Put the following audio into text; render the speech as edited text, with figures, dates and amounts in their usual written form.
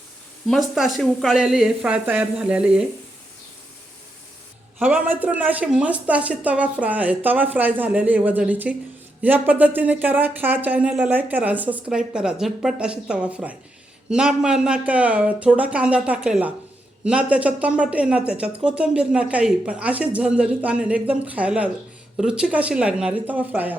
मस्त अशी उकाळलेली आहे, फ्राय तयार झालेली आहे. हवा मैत्रिणी, अशी मस्त अशी तवा फ्राय झालेली आहे वजडीची. या पद्धतीने करा, खा. चॅनलला लाईक करा, सबस्क्राईब करा. झटपट अशी तवा फ्राय, ना का थोडा कांदा टाकलेला, ना त्याच्यात टमाटे, ना त्याच्यात कोथिंबीर, ना काही, पण अशी झणझणीत आणि एकदम खायला रुचिक अशी लागणारी तवा फ्राय.